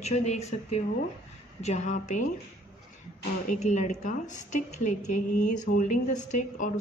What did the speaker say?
Picture देख सकते हो जहाँ पे एक लड़का स्टिक लेके, he is holding the stick और।